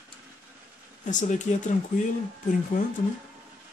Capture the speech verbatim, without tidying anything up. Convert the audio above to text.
Essa daqui é tranquilo, por enquanto, né?